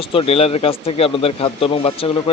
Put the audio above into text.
ডিলারের কাছ থেকে আপনাদের খাদ্য এবং বাচ্চাগুলো।